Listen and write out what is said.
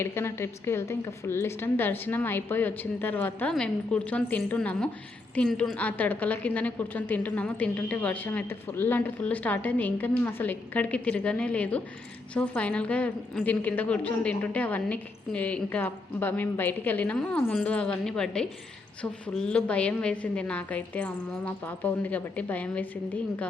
ఎక్కడికైనా ట్రిప్స్కి వెళ్తే ఇంకా ఫుల్ ఇష్టం. దర్శనం అయిపోయి వచ్చిన తర్వాత మేము కూర్చొని తింటున్నాము. ఆ తడకల కిందనే కూర్చొని తింటున్నాము. తింటుంటే వర్షం అయితే ఫుల్ అంటే ఫుల్ స్టార్ట్ అయింది. ఇంకా మేము అసలు ఎక్కడికి తిరగనే లేదు. సో ఫైనల్గా దీని కింద కూర్చొని తింటుంటే అవన్నీ ఇంకా మేము బయటికి వెళ్ళినాము, ముందు అవన్నీ పడ్డాయి. సో ఫుల్ భయం వేసింది నాకైతే, అమ్మో మా పాప ఉంది కాబట్టి భయం వేసింది. ఇంకా.